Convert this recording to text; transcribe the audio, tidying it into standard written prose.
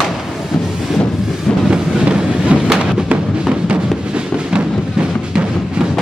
(no speech)